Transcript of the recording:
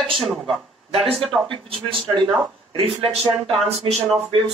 Reflection होगा। That is the topic which we'll study now. Reflection, transmission of waves.